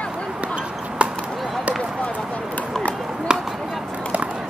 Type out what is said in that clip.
Got 1 point. I don't know how they get 5. I thought it was 3. No, they got 5.